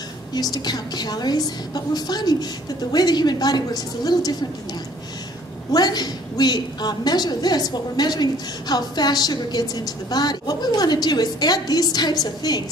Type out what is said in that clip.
Used to count calories, but we're finding that the way the human body works is a little different than that. When we measure this, what we're measuring is how fast sugar gets into the body. What we want to do is add these types of things.